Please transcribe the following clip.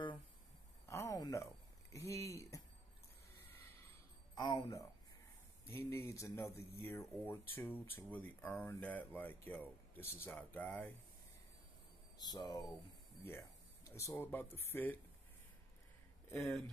I don't know. I don't know. He needs another year or two to really earn that, like, yo, this is our guy. So, yeah. It's all about the fit. And